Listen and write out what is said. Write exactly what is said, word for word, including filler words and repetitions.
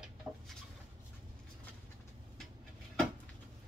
(no speech)